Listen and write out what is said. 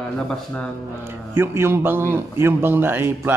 Labas ng Yung bang na.